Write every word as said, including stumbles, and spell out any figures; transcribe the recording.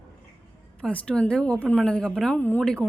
First வந்து open பண்ணதுக்கப்புறம் மூடி.